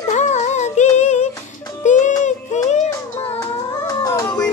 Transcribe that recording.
धागे देखे।